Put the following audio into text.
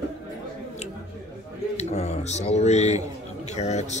Celery, carrots.